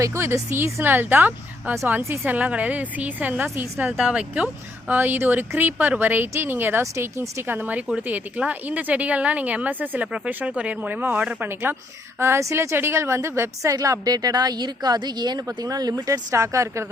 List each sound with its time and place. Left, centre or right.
0.0 s a woman's voice: right; by 4.4 s centre
4.9 s a woman's voice: right
15.4 s a woman's voice: right